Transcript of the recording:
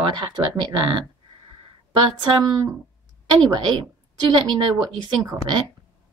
I'd have to admit that. But anyway, do let me know what you think of it.